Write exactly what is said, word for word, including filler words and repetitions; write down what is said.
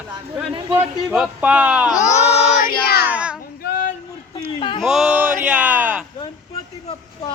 Ganpati Bappa Morya. Mangal Murti Morya. Ganpati Bappa.